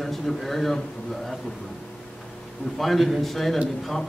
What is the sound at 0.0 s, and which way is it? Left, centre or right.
Speech, centre.